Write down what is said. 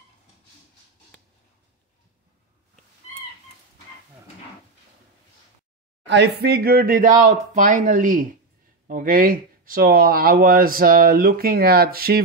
I figured it out finally. Okay, so I was looking at